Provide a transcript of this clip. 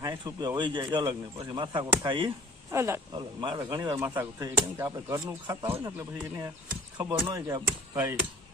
60 રૂપિયા હોય જાય એ અલગ ને પછી માથાકૂટ થાય એ અલગ. અલગ. મારે ઘણી વાર માથાકૂટ થઈ, કેમ કે આપણે ઘરનું ખાતા હોય ને એટલે પછી એને ખબર ન હોય કે ભાઈ.